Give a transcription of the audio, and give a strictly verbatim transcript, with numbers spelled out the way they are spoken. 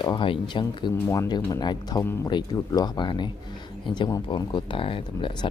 អស់ហើយអញ្ចឹងគឺមាន់យើងមិនអាចធំរីកលូតលាស់បានទេអញ្ចឹងបងប្អូនគួរតែទម្លាក់សត្វ។